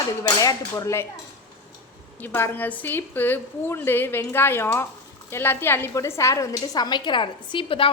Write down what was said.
அதுக்கு விளையாட்டு பொருளே. இங்கே பாருங்க, சீப்பு, பூண்டு, வெங்காயம் எல்லாத்தையும் அள்ளி போட்டு சார் வந்துட்டு சமைக்கிறாரு. சீப்பு தான்.